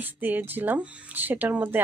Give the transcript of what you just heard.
দিয়েছিলাম, সেটার মধ্যে।